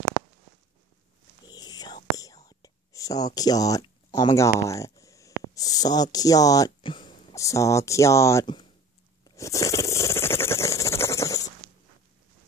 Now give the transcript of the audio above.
He's so cute. So cute. Oh my god. So cute. So cute.